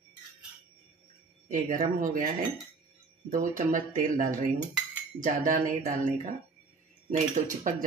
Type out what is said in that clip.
ये गरम हो गया है। 2 चम्मच तेल डाल रही हूँ, ज़्यादा नहीं डालने का, नहीं तो चिपक।